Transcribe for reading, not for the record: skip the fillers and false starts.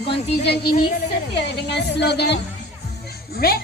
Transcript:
Kontingen ini setia dengan slogan Red.